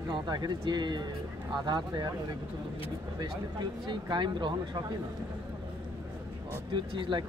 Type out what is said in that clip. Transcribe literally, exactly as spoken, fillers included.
रहँदाखेरि जे आधार तयार गरेको थियो लुम्बिनी प्रदेशले, त्यो चाहिँ कायम रहन सकेन। त्यो चिजलाई।